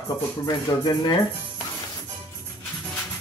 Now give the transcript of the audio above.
A couple of pimentos in there.